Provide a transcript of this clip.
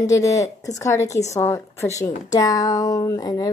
Did it because Carter keeps pushing it down and.